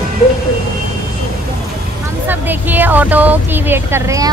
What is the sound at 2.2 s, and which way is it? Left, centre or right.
Speech, centre.